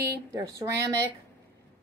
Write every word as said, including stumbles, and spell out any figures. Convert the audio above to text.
They're ceramic.